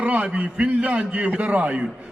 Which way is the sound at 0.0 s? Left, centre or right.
Right.